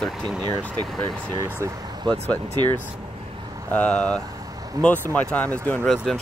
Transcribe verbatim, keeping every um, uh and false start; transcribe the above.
thirteen years, take it very seriously. Blood, sweat, and tears. Uh, most of my time is doing residential.